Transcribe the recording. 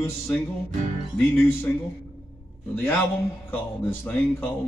Single, the new single for the album called This Thing Called